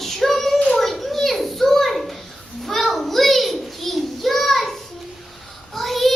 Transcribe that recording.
Чому одні зорі великі, ясні, а